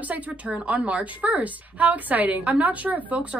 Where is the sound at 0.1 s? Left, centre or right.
Right.